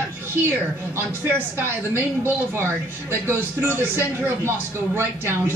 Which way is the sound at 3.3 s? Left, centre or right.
Right.